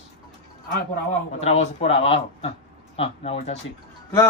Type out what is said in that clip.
Ah, por abajo. Otra voz por abajo. Ah, una vuelta así. Claro.